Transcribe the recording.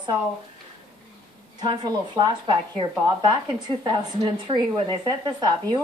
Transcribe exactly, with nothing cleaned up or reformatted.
So, time for a little flashback here, Bob. Back in two thousand three, when they set this up, you